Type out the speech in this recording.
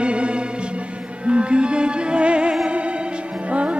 Gülerek.